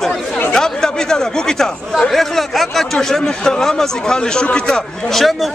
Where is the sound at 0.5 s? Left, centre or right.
Centre.